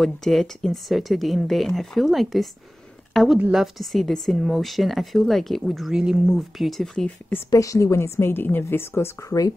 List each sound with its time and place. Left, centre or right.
0.0 s speech: centre
3.1 s a sound: centre
3.5 s speech: centre
6.3 s speech: centre
7.5 s a woman's voice: left